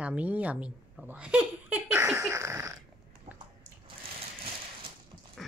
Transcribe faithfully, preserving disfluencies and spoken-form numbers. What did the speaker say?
আমি আমি বাবা।